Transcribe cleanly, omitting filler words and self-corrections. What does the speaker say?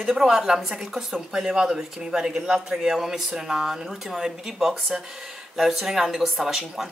Volete provarla? Mi sa che il costo è un po' elevato perché mi pare che l'altra che avevano messo nell'ultima My Beauty Box, la versione grande costava 50.